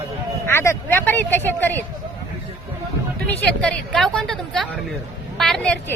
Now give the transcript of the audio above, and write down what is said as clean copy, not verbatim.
आदत. व्यापारी आहेत का शेतकरी आहेत? तुम्ही शेतकरी आहेत. गाव कोणतं तुमचं? पारनेरचे.